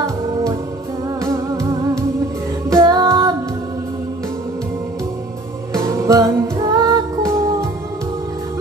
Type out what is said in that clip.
Bawat damdamin, pangako.